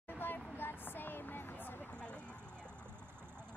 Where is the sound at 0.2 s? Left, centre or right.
Left.